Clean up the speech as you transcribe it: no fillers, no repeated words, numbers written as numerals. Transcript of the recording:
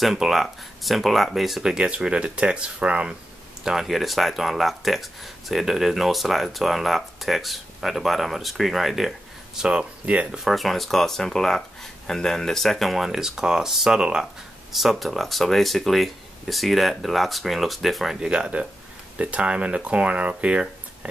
Simple Lock. Simple Lock basically gets rid of the text from down here, the slide to unlock text. So there's no slide to unlock text at the bottom of the screen right there. So yeah, the first one is called Simple Lock, and then the second one is called Subtle Lock. Subtilock. So basically, you see that the lock screen looks different. You got the time in the corner up here, and